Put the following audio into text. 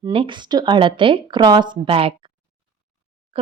Next ಅಳತೆ cross back.